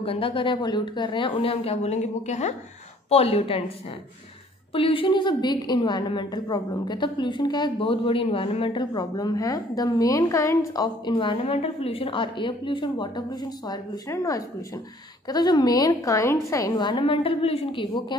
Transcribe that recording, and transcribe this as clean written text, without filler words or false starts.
गंदा कर रहे हैं, पॉल्यूट कर रहे हैं, उन्हें हम क्या बोलेंगे, वो क्या है, पॉल्यूटेंट्स हैं। Pollution is a big environmental problem. कहता है पोल्यूशन क्या है, एक बहुत बड़ी इन्वायरमेंटल प्रॉब्लम है। The main kinds of environmental pollution are air pollution, water pollution, soil pollution and noise pollution. कहता है जो मेन काइंड्स है इन्वायरमेंटल पोल्यूशन की वो क्या